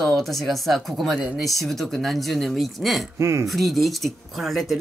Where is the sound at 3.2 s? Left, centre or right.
Right.